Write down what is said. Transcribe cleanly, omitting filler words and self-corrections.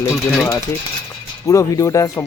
জন্য আছে। পুরো ভিডিওটা।